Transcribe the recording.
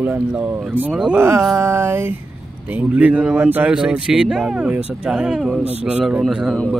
Ulan, Lods. Mga Bye-bye. Thank you Huli na naman tayo sa Lods. Kung eksena. bago kayo sa channel ko, Naglalaro na sila ng